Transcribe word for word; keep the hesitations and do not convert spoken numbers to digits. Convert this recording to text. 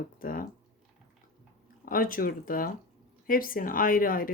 Acurda hepsini ayrı ayrı.